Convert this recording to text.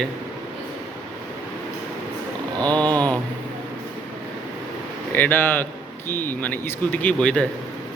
ও, এটা কি মানে স্কুল থেকেই বই দেয়?